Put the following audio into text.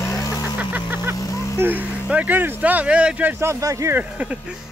I couldn't stop, man. I tried stopping back here.